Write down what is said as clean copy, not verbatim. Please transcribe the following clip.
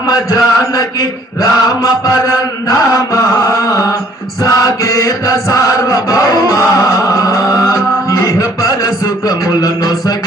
జానకి రామ పరంధామ సాకేత సార్వభౌమ ఇహ పర సుఖములను.